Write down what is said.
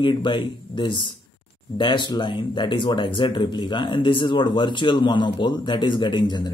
It by this dashed line, that is what exact replica, and this is what virtual monopole that is getting generated.